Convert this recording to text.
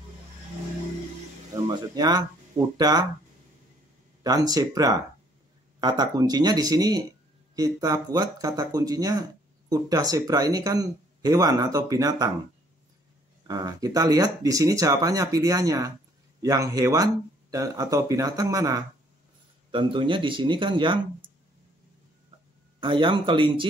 Maksudnya kuda dan zebra. Kata kuncinya di sini kita buat kata kuncinya kuda zebra ini kan hewan atau binatang. Nah, kita lihat di sini jawabannya, pilihannya. Yang hewan atau binatang mana? Tentunya di sini kan yang ayam, kelinci,